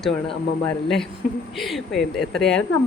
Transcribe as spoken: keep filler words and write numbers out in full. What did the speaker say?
ഇഷ്ടമാണ് അമ്മമാരല്ലേ, എത്രയായാലും.